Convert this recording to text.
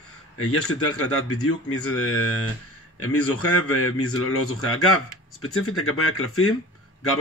יש לי דרך לדעת בדיוק מי זוכה ומי זה לא זוכה. אגב, ספציפית לגבי הקלפים, גם.